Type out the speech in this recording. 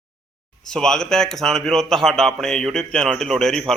سواگت ہے کسان ویرو تہاڈا اپنے YouTube channel Dhillon dairy farm.